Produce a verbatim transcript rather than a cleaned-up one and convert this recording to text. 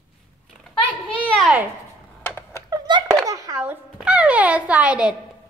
Right here. Look at the house. I'm very excited.